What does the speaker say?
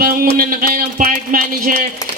Pangunguna ng kanilang park manager,